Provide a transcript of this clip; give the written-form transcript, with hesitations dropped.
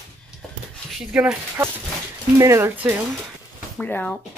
She's gonna a minute or two. Read out.